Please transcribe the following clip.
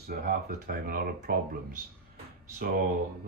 Half the time a lot of problems. So.